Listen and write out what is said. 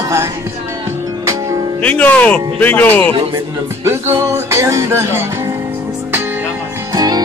Weit. Bingo! Bingo! Nur mit nem Bügel in der Hand.